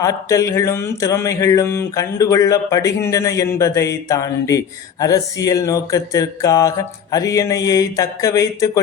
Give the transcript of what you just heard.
ஆற்றல்களும் திறமைகளும் கண்டுகொள்ளப்படுகின்றன என்பதை தாண்டி அரசியல் நோக்கத்திற்காக அரியணையை தக்க வைத்துக்.